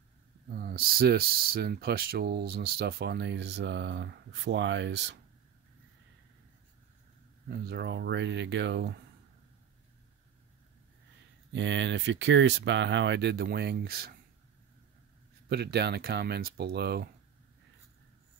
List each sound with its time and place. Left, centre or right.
0.5 s speech: right
7.4 s speech: right
11.5 s speech: right
15.4 s speech: right